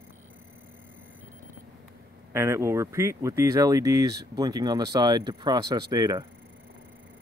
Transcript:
And it will repeat with these LEDs blinking on the side to process data.